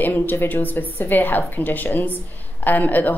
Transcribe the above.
Individuals with severe health conditions at the